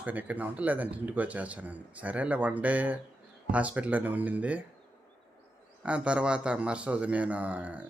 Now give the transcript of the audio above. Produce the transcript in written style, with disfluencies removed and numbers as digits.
ఎక్కడనే ఉంటా, లేదంటే ఇంటికి వచ్చేస్తాను. సరేలే, వన్ డే హాస్పిటల్లోనే ఉండింది. ఆ తర్వాత మరుసటి రోజు నేను.